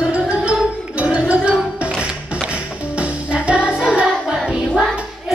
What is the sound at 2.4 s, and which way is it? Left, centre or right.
Music, right.